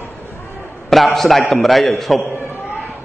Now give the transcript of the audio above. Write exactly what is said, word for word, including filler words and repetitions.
ប្រាប់ស្ដេចដំរីឲ្យឈប់។